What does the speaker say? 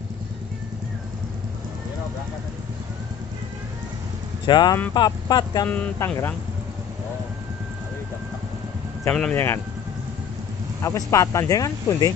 Jam 4 kan Tangerang. Oh, tapi jam 6. Jam 6 jangan. Aku sepatan jangan pundi?